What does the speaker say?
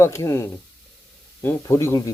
막힌, 응? 보리굴비.